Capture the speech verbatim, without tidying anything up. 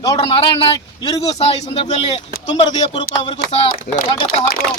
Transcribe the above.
ಗೌಡ್ರ ನಾರಾಯಣ ನಾಯ್ಕ್ ಇವರಿಗೂ ಸಹ ಈ ಸಂದರ್ಭದಲ್ಲಿ ತುಂಬ ಹೃದಯಪೂರ್ವಕ ಅವರಿಗೂ ಸಹ ಸ್ವಾಗತ ಹಾಗೂ.